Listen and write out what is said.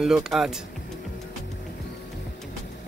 Look at.